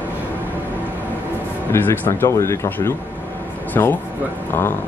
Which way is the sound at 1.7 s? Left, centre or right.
Left.